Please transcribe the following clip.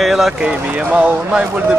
KBMO, Nai.